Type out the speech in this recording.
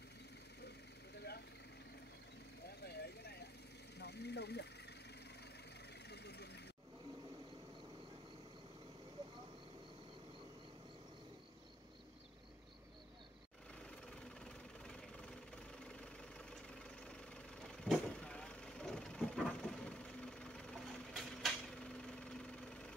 Từ từ đã. Em phải ấy cái này ạ. Nó đâu nhỉ?